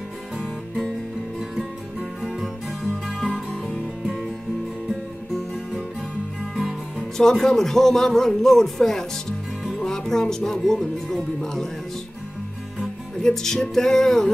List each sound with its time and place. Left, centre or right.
2.3 s music: centre
3.6 s music: right
4.8 s music: centre
7.0 s speech: centre
12.7 s music: centre